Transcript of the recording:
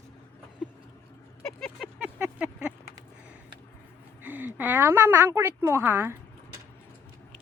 Ah, mama, ang kulit mo ha.